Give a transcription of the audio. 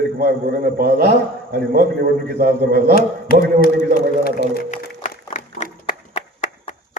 कुमार गोरेनं पाळला आणि मग निवडणुकीचा अर्ज भरला, मग निवडणुकीच्या मैदानात आलो.